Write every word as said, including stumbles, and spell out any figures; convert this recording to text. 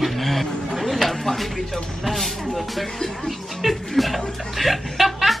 I really gotta pop this bitch open now. I'm a little thirsty.